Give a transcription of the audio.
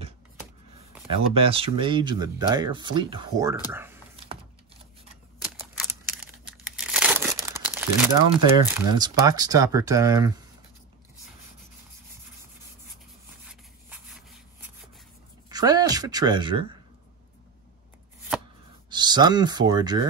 Alabaster Mage and the Dire Fleet Hoarder. Getting down there, and then it's box topper time. Trash for Treasure. Sunforger.